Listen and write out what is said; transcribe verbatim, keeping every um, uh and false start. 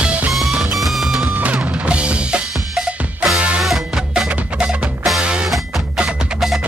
(no speech)